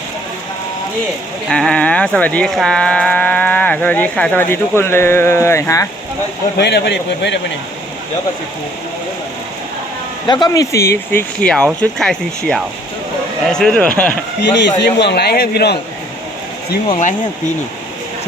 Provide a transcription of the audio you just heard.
นี่ สวัสดีค่ะ สวัสดีค่ะ สวัสดีทุกคนเลยฮะ เปิดเผยได้ปะเนี่ย เปิดเผยได้ปะเนี่ย เดี๋ยวก็สิผูก แล้วก็มีสีเขียว ชุดใครสีเขียว เออชุด ปีนี้สีม่วงหลายแฮงพี่น้อง สีม่วงหลายแฮงปีนี้